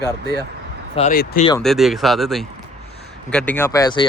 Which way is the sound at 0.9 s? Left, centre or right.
Left.